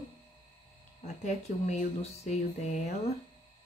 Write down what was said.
Até aqui o meio do seio dela.